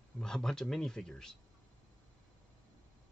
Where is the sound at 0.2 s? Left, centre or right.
Centre.